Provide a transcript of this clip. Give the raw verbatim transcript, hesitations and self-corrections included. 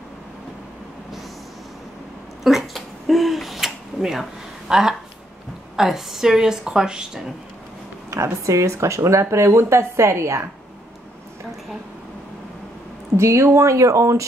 Yeah, I have a serious question. I have a serious question. Una pregunta seria. Okay. Do you want your own